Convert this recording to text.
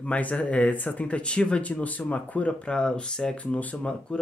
Mas essa tentativa de não ser uma cura para o sexo, não ser uma cura.